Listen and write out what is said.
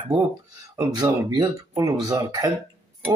حبوب، البزار الأبيض والبزار كحل.